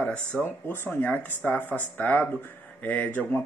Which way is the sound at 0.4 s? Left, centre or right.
Left.